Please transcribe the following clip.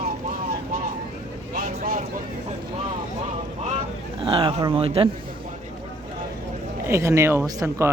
আরাফার ময়দান এখানে অবস্থান।